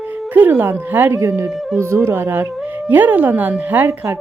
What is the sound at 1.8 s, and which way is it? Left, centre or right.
Speech, right.